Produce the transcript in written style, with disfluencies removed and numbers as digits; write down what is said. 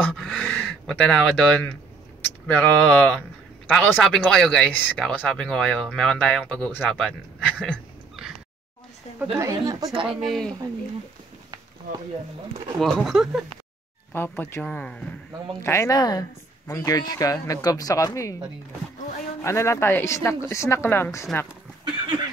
Punta na ako doon. Pero kakausapin ko kayo, guys. Kakausapin ko kayo. Meron tayong pag-uusapan. Pagkain kami. Wow. Papa John. Kain na. Mang George ka. Nagkabsa kami. Ano lang tayo? Snack, snack lang. Snack.